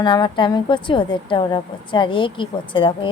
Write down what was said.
আমারটা আমি করছি, ওদেরটা ওরা করছে। আর এ কী করছে দেখো।